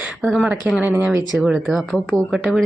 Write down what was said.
അതൊക്കെ മടക്കി അങ്ങനെ തന്നെ ഞാൻ വെച്ച് കൊടുത്തു. അപ്പോൾ പൂക്കൊട്ട.